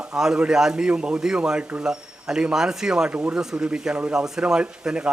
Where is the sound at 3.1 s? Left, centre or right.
Right.